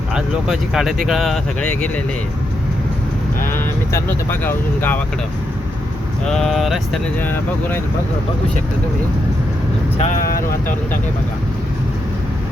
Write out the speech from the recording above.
आज लोकांची खाडे तिकडं सगळे गेलेले. मी चाललो होतो बघा अजून गावाकडं. रस्त्याने बघू राहील, बघू शकता तुम्ही, छान वातावरण चालू आहे बघा.